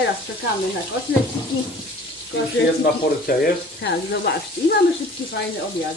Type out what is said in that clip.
Teraz czekamy na kotleciki. Już jedna porcja jest. Tak, zobaczcie. I mamy szybki, fajny obiad.